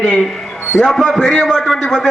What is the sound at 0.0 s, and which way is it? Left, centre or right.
A man's voice, centre.